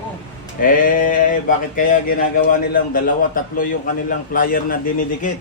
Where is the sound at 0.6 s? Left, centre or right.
Left.